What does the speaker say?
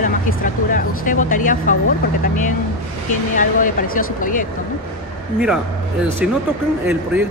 La magistratura, ¿usted votaría a favor? Porque también tiene algo de parecido a su proyecto, ¿no? Mira, si no tocan el proyecto.